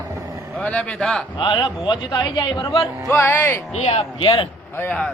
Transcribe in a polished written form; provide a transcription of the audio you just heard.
હવે બેધા. હા, એટલે ભુવાજી તો આવી જાય, બરોબર. શું હે? એ આ ઘેર. હા.